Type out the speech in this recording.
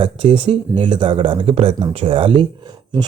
Touch చేసి నీళ్లు తాగడానికి ప్రయత్నం చేయాలి.